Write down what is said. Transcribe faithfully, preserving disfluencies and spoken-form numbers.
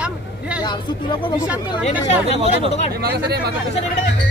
तुला.